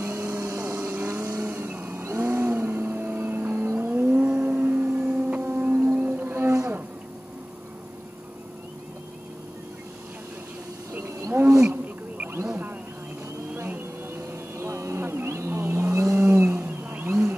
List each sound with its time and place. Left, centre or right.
0.0 s a sound: right
0.7 s vehicle: right
2.0 s vehicle: right
4.4 s a sound: right
5.6 s music: right
10.9 s wild animals: right
11.6 s wild animals: right
13.7 s wild animals: right
16.4 s vehicle: right